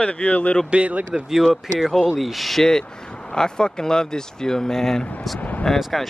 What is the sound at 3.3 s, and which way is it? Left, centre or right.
Speech, left.